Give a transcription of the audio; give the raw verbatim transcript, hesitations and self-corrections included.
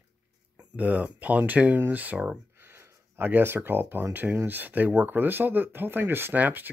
The pontoons, or I guess they're called pontoons, they work where this whole, the whole thing just snaps together.